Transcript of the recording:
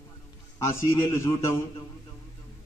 ఆ సీరియళ్ళు చూడడము.